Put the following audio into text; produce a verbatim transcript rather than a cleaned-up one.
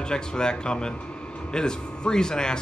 Projects for that coming. It is freezing ass.